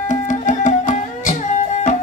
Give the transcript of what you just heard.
(no speech)